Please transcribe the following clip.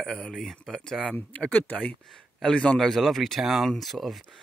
Early, but a good day. Elizondo's a lovely town, sort of